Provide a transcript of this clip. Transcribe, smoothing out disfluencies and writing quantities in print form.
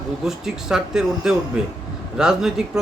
গোষ্ঠীর স্বার্থের ঊর্ধ্বে উঠবে। রাজনৈতিক।